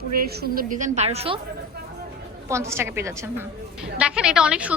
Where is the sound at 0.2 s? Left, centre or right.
Right.